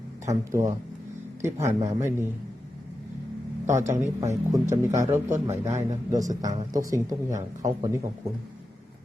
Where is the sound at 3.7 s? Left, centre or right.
Centre.